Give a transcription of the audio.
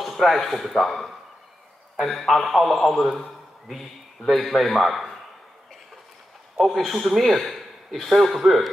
Prijs voor betaalden. En aan alle anderen die leed meemaakten. Ook in Zoetermeer is veel gebeurd.